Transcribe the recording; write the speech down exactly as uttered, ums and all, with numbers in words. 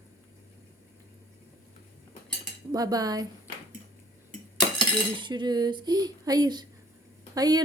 Bye bye. Görüşürüz. Hayır. Hayır.